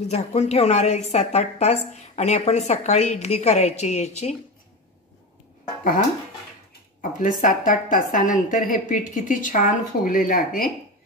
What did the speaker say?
झाकून ठेवणार आहे एक 7-8 तास आणि आपण सकाळी इडली करायची याची. पहा, आपलं 7-8 तासानंतर हे पीठ किती छान फुगलेलं आहे.